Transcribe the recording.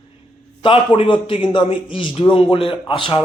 তার পরিবর্তে কিন্তু আমি ইস্টবেঙ্গলের আশা।